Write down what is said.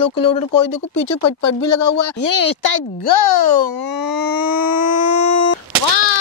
Loader कोई देखो पीछे पटपट भी लगा हुआ है। ये स्टार्ट गो।